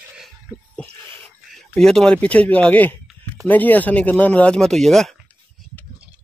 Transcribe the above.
ये तुम्हारे पीछे आगे। नहीं जी, ऐसा नहीं करना, नाराज मत होइएगा।